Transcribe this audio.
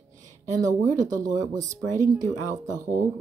And the word of the Lord was spreading throughout the whole